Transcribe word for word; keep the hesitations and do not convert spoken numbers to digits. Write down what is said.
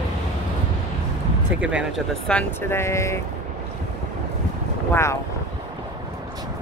Take advantage of the sun today. Wow.